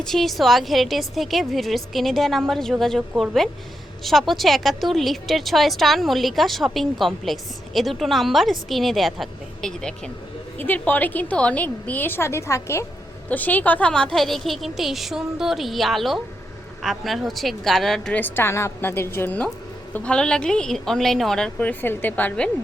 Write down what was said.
Swag heritage থেকে। ভিডিওর স্ক্রিনে দেওয়া নাম্বারে যোগাযোগ করবেন। শপ হচ্ছে 71 লিফটের 6 eastern Mallika shopping complex. এ দুটো নাম্বার স্ক্রিনে দেয়া থাকবে। এই যে দেখেন, ঈদের পরে কিন্তু অনেক বিয়ে শাদী থাকে, তো সেই কথা মাথায় রেখেই কিন্তু এই সুন্দর ইয়ালো আপনার হচ্ছে গারার ড্রেসটা আনা আপনাদের জন্য। তো ভালো লাগলে অনলাইনে অর্ডার করে ফেলতে পারবেন।